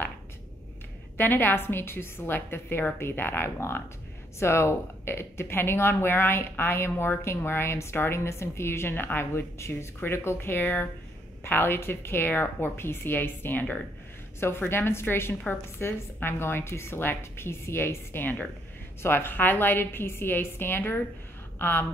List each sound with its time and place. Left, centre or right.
1.1 s a woman's voice: left